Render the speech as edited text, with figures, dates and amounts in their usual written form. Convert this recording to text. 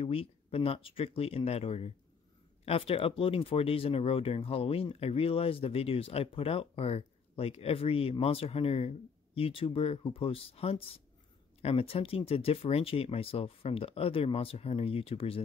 Week, but not strictly in that order. After uploading 4 days in a row during Halloween, I realized the videos I put out are like every Monster Hunter YouTuber who posts hunts. I'm attempting to differentiate myself from the other Monster Hunter YouTubers.